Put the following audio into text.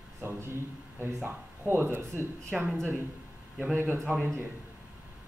手机可以扫，或者是下面这里有没有一个超连结？